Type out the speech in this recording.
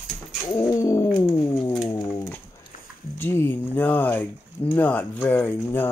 Ooh, denied. Not very nice.